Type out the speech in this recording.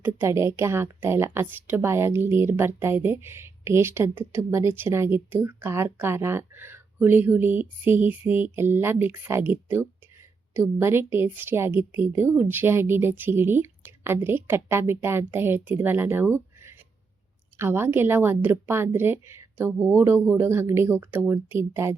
ತಡೆಯೋಕ್ಕೆ ಆಗ್ತಾಯಿಲ್ಲ, ಅಷ್ಟು ಬಾಯಾಗಿ ನೀರು ಬರ್ತಾಯಿದೆ. ಟೇಸ್ಟ್ ಅಂತೂ ತುಂಬಾ ಚೆನ್ನಾಗಿತ್ತು. ಖಾರ ಖಾರ, ಹುಳಿ ಹುಳಿ, ಸಿಹಿ ಸಿಹಿ ಎಲ್ಲ ಮಿಕ್ಸ್ ಆಗಿತ್ತು. ತುಂಬಾ ಟೇಸ್ಟಿ ಆಗಿತ್ತು ಇದು ಹುಣಸೆ ಹಣ್ಣಿನ ಚಿಗಣಿ. ಅಂದರೆ ಕಟ್ಟ ಮಿಠ ಅಂತ ಹೇಳ್ತಿದ್ವಲ್ಲ ನಾವು ಅವಾಗೆಲ್ಲ. 1 ರೂಪಾಯಿ ಅಂದರೆ ನಾವು ಓಡೋಗಿ ಓಡೋಗಿ ಅಂಗಡಿಗೆ ಹೋಗಿ ತೊಗೊಂಡು ತಿಂತಾಯಿದ್ವಿ.